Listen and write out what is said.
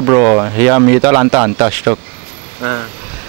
Bro, ఇక మిగతా అంతా స్టోక్.